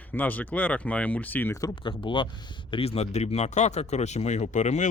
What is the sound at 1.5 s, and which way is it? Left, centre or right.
Speech, left.